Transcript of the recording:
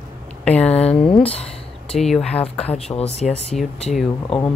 And do you have cudgels? Yes, you do. Oh